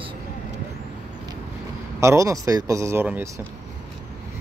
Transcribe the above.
А ровно стоит по зазорам, если?